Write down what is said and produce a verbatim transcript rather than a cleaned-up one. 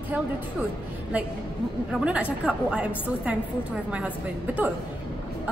Tell the truth. Like, Ramona nak cakap, "Oh, I am so thankful to have my husband." Betul.